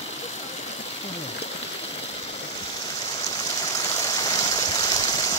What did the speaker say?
(no speech)